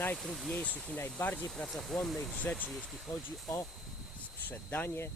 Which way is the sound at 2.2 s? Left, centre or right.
Left.